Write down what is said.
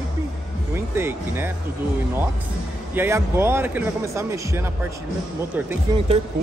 E o intake, né? Tudo inox. E aí agora que ele vai começar a mexer na parte de motor, tem que vir um intercooler.